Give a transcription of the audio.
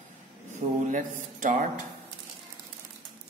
So let's start.